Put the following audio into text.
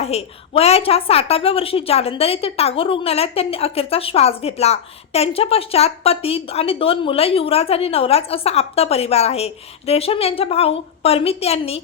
आहे. वयाच्या 60व्या वर्षी जालंधर येथे टागोर रुग्णालयात त्यांनी अखेरचा श्वास घेतला. त्यांच्या पश्चात पती आणि दोन मुलं युवराज आणि नवराज असा आप्त परिवार आहे. रेशम यांच्या भाऊ परमित यांनी.